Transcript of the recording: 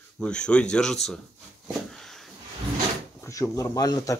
Ну и все, и держится. Причем нормально так.